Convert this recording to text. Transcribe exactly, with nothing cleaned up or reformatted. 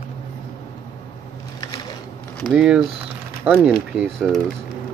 These onion pieces.